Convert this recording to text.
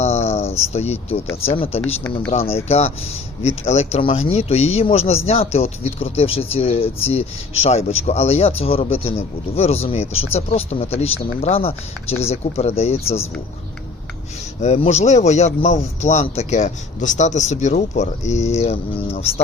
Стоїть тут. А це металічна мембрана, яка від електромагніту, її можна зняти, от відкрутивши ці шайбочку, але я цього робити не буду. Ви розумієте, що це просто металічна мембрана, через яку передається звук. Можливо, я мав план таке: достати собі рупор і вставити.